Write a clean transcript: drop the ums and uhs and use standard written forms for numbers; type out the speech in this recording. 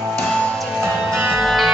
(no speech)